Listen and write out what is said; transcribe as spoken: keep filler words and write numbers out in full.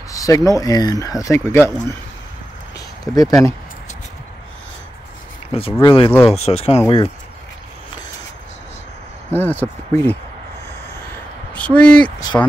Signal, and I think we got one. Could be a penny. It's really low, so it's kind of weird. Yeah, it's a Wheatie. Sweet. Let's find